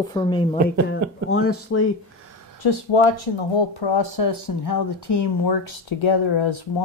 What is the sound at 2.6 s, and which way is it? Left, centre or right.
Speech, left.